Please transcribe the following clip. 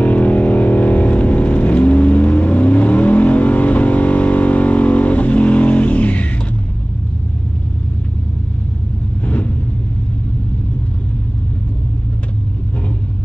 (no speech)